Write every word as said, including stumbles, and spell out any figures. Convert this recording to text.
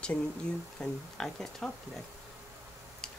Continue, can I can't talk today.